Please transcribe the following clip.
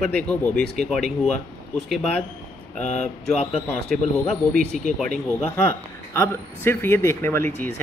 पर देखो वो भी इसके अकॉर्डिंग हुआ। उसके बाद जो आपका कांस्टेबल होगा वो भी इसी के अकॉर्डिंग होगा। हाँ, अब सिर्फ ये देखने वाली चीज़ है।